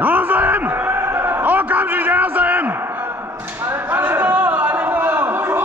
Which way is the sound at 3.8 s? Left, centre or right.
Right.